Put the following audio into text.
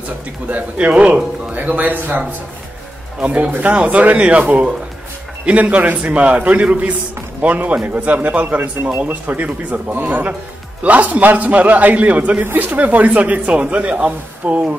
जति कुदाए पनि। ए हो। यहाँको माइलेज राम्रो छ। अब कहाँ हो तर नि, अब इन्डियन करेन्सीमा 20 रुपिस बढ्नु भनेको चाहिँ अब नेपाल करेन्सीमा अलमोस्ट 30 रुपिसहरू भनौँ न, होइन? लास्ट मार्चमा र अहिले हुन्छ नि 30 रुपियाँ बढिसकेको छ हुन्छ नि, अम्पो।